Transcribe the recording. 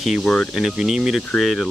Keyword, and if you need me to create a